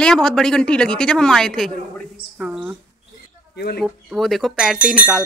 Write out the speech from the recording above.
यहाँ बहुत बड़ी गंठी लगी थी जब हम आए थे। हाँ वो देखो पैर से ही निकाल।